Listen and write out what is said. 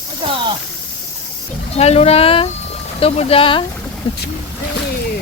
잘 놀아. 또 보자.